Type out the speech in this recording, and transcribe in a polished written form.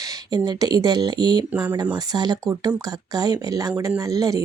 എന്നിട്ട് ഇതെല്ലാം ഈ നമ്മുടെ മസാലക്കൂട്ടും കക്കായും എല്ലാം കൂടെ നല്ല